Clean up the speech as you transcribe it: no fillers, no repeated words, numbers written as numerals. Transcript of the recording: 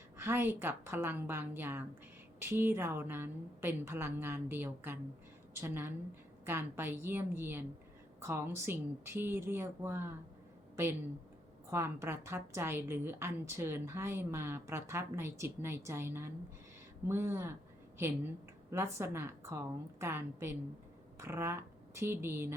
ให้กับพลังบางอย่างที่เรานั้นเป็นพลังงานเดียวกัน ฉะนั้นการไปเยี่ยมเยียนของสิ่งที่เรียกว่าเป็นความประทับใจหรืออัญเชิญให้มาประทับในจิตในใจนั้น เมื่อเห็นลักษณะของการเป็นพระที่ดี